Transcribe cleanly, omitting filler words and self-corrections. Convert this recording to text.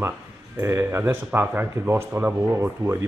Adesso parte anche il vostro lavoro, tu e di